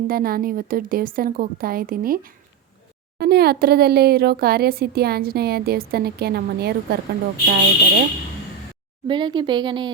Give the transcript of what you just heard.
ನಾನು ಇವತ್ತು ದೇವಸ್ಥಾನಕ್ಕೆ ಹೋಗ್ತಾ ಇದ್ದೀನಿ. ಮನೆ ಹತ್ರದಲ್ಲೇ ಇರೋ ಕಾರ್ಯಸಿದ್ಧಿ ಆಂಜನೇಯ ದೇವಸ್ಥಾನಕ್ಕೆ ನಮ್ಮ ಮನೆಯವರು ಕರ್ಕೊಂಡು ಹೋಗ್ತಾ ಇದ್ದಾರೆ. ಬೆಳಗ್ಗೆ ಬೇಗನೆ.